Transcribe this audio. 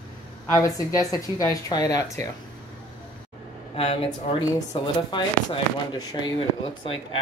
I would suggest that you guys try it out too. It's already solidified, so I wanted to show you what it looks like.